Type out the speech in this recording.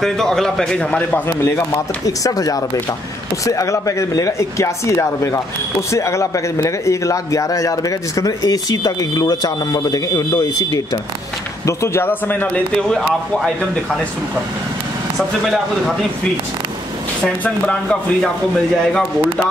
करें तो अगला पैकेज हमारे पास में मिलेगा मात्र 61,000 रुपये का। उससे अगला पैकेज मिलेगा 81,000 रुपये का। उससे अगला पैकेज मिलेगा 1,11,000 रुपये का, जिसके अंदर एसी तक इंक्लूड है। 4 नंबर पर देखें विंडो एसी 1.5 ton. दोस्तों ज़्यादा समय ना लेते हुए आपको आइटम दिखाने शुरू करते हैं। सबसे पहले आपको दिखाते हैं fridge. Samsung brand का फ्रिज आपको मिल जाएगा। वोल्टास।